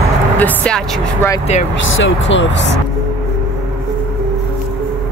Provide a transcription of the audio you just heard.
The statue's right there. We're so close.